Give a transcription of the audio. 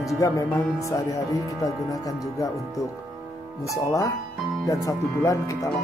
Juga memang sehari-hari kita gunakan juga untuk musola, dan satu bulan kita